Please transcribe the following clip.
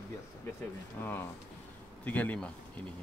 Biasa. Biasa punya. Ha. 35 ini.